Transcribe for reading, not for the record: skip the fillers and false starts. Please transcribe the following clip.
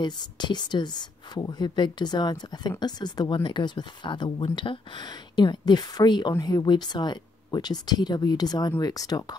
As testers for her big designs. I think this is the one that goes with Father Winter. Anyway, they're free on her website, which is twdesignworks.com.